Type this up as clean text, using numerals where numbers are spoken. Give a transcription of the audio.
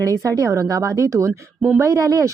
मागणीसाठी औरंगाबाद येथून मुंबई रॅली.